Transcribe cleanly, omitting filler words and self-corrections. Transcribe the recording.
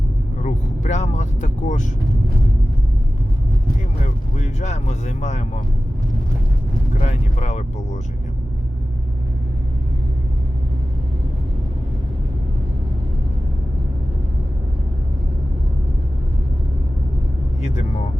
Руху прямо також. І ми виїжджаємо, займаємо крайнє праве положення. Їдемо.